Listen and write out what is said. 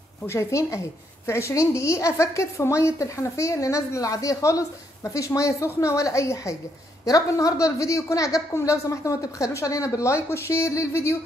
وشايفين اهي في 20 دقيقة فكت في مية الحنفية اللي نازله العادية خالص، مفيش مية سخنة ولا اي حاجة. يا رب النهارده الفيديو يكون عجبكم، لو سمحتوا ما تبخلوش علينا بال like وال share للفيديو.